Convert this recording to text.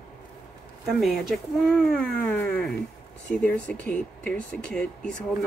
The magic wand. See, there's the cape. There's the kid. He's holding